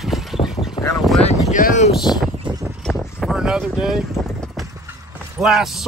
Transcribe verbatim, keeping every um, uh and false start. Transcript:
And away he goes for another day. Last.